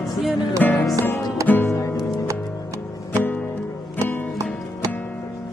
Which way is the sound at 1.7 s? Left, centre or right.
Left.